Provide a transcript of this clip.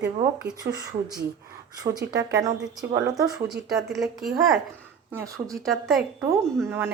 দেবো কিছু সুজি। সুজিটা কেন দিচ্ছি বলো তো? সুজিটা দিলে কি হয়, সুজিটাতে একটু মানে।